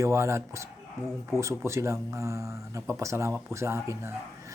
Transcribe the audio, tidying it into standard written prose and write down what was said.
Tiwala at buong puso po silang nagpapasalamat po sa akin na.